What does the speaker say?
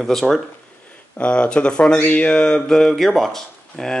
Of the sort to the front of the gearbox. And